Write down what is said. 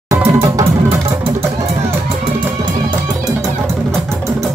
(no speech)